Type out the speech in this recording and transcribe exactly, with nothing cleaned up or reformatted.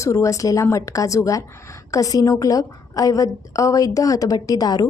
सुरू असलेला मटका जुगार, कसिनो क्लब, अवैध अवैध हातभट्टी दारू.